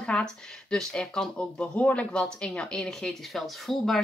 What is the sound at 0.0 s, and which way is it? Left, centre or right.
Speech, centre.